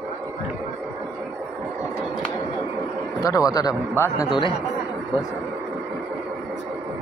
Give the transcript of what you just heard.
आता ठेव, आता ठेव, बस ना तो रे, बस.